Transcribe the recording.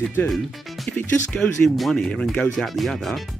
To do, if it just goes in one ear and goes out the other,